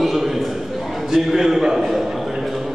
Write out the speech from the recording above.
Dużo więcej. Dziękujemy bardzo.